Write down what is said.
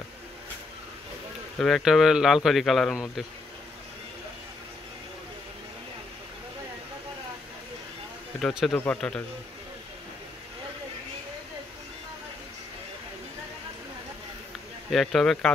তবে একটা হবে লাল খয়েরি কালারের মধ্যে। এটা হচ্ছে দোপাট্টাটা। এই একটা হবে।